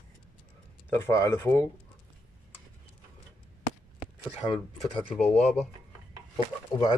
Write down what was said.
ترفع على فوق، فتحة البوابة، وبعد.